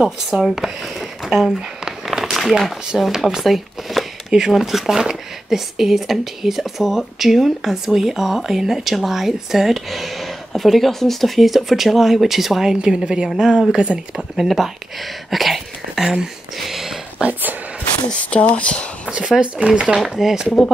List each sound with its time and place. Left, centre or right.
0.0 s speech: centre
0.6 s a sound: centre
3.0 s speech: centre
12.8 s speech: centre
14.4 s speech: centre
16.6 s a sound: centre
17.2 s speech: right
18.2 s speech: left
19.0 s speech: centre
20.1 s speech: centre
20.6 s speech: centre